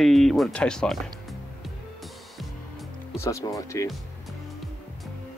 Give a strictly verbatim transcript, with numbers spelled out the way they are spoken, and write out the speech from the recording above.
See what it tastes like. What's that smell like to you?